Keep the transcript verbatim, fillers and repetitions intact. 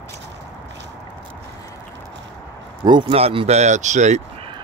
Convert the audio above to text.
Roof not in bad shape.